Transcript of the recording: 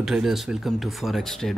Traders, welcome to Forex Trade.